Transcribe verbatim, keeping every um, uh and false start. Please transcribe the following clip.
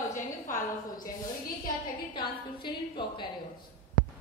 हो जाएंगे, fall of हो जाएंगे। और ये क्या था कि transcription in prokaryotes.